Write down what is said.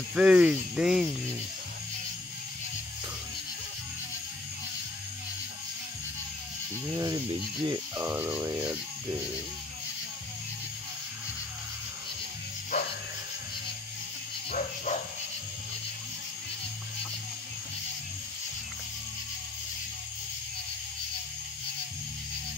Food is dangerous. How did they get all the way up there?